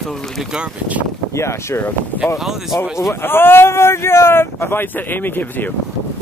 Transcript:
The garbage. Yeah, sure. Okay. Oh my god! I thought you said Amy gave it to you.